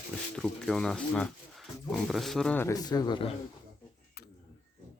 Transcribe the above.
Ось трубки у нас на компресора, ресивери.